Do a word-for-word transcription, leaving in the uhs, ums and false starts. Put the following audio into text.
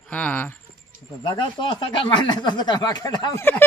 हा. तर जगा तो असा काय मारण्याचा काय माकडा.